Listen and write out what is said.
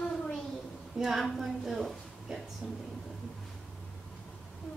Hungry. Yeah, I'm going to get something to eat.